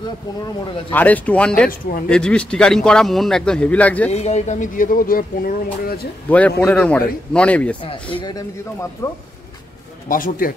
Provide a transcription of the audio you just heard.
2015 model আছে। RS 200। RS 200। AGB stickering করা, মন একদম হেভি লাগছে। এই গাড়িটা আমি দিয়ে দেবো, 2015 মডেল আছে। 2015 model, non ABS. হ্যাঁ, এই গাড়িটা আমি দিয়ে দেবো মাত্র 62,000।